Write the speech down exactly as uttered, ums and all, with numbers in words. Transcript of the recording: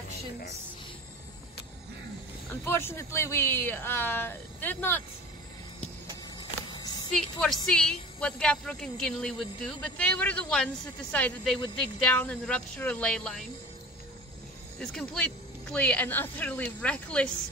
Actions. Unfortunately, we uh, did not see, foresee what Gapruk and Ginley would do, but they were the ones that decided they would dig down and rupture a ley line. It is completely and utterly reckless.